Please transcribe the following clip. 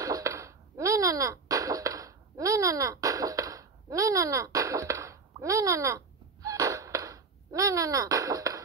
No, no, no. No, no, no. No, no, no. No, no, no. No, no, no.